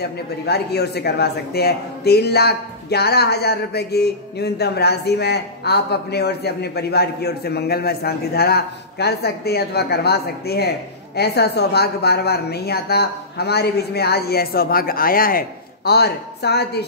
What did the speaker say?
अपने परिवार की ओर से करवा सकते हैं। 3,11,000 रुपए की न्यूनतम राशि में आप अपने ओर से, अपने परिवार की ओर से मंगलमय शांति धारा कर सकते हैं अथवा करवा सकते हैं। ऐसा सौभाग्य बार बार नहीं आता, हमारे बीच में आज यह सौभाग्य आया है। और साथ ही।